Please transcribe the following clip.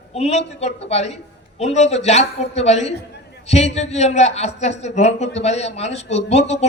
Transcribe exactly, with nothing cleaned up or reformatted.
উন্নতি করতে পারি, উন্নত জাত করতে পারি, সেইটা যদি আমরা আস্তে আস্তে গ্রহণ করতে পারি, মানুষকে উদ্বুদ্ধ।